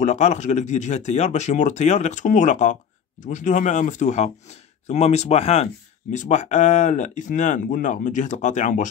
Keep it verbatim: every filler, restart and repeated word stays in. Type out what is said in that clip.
مغلقة، لاخاطش قال لك دير جهة التيار باش يمر التيار اللي تكون مغلقة، مش نديروها مفتوحة. ثم مصباحان، مصباح L اثنان قلنا من جهة القاطعة مباشرة.